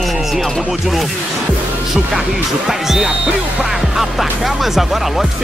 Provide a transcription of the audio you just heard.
Taizinho arrumou de novo. Ju Carrijo, Taizinho abriu para atacar, mas agora Lloyd.